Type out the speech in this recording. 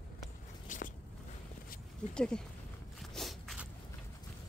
이쪽에.